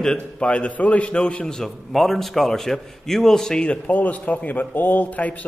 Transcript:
By the foolish notions of modern scholarship, you will see that Paul is talking about all types